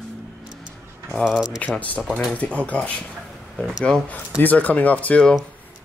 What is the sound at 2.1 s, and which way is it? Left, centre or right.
Speech, centre.